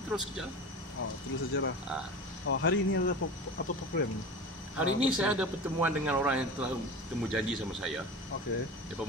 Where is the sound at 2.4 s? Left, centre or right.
Left.